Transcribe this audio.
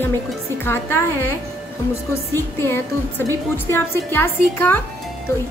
हमें कुछ सिखाता है, हम उसको सीखते हैं, तो सभी पूछते हैं आपसे क्या सीखा, तो।